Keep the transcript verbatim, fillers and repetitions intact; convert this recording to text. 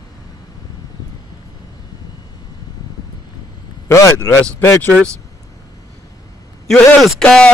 All right, the rest of the pictures. You hear the sky.